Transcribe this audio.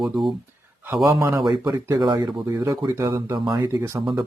ಹವಾಮಾನ ವೈಪರೀತ್ಯಗಳಾಗಿರ್ಬೋದು, ಇದರ ಕುರಿತಾದಂತಹ ಮಾಹಿತಿಗೆ ಸಂಬಂಧ.